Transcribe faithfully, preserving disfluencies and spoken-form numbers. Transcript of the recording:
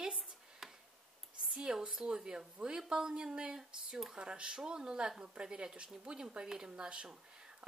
Есть. Все условия выполнены, все хорошо. Но лайк мы проверять уж не будем, поверим нашим.